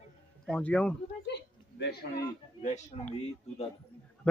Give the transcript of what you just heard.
पहुंच गया हूँ। वैष्णवी दूधा।